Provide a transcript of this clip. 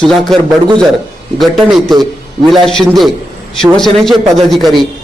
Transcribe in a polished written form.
सुधाकर बडगुजर, गटनेते विलास शिंदे, शिवसेनेचे पदाधिकारी.